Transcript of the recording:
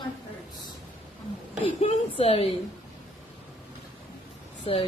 Sorry. Sorry.